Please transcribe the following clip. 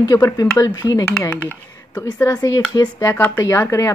के ऊपर पिंपल भी नहीं आएंगे। तो इस तरह से ये फेस पैक आप तैयार करें।